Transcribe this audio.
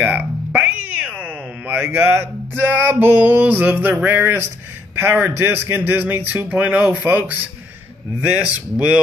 Got bam! I got doubles of the rarest Power Disc in Disney 2.0, folks. This will